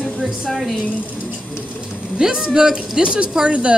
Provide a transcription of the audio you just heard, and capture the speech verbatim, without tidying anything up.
Super exciting. This book, this was part of the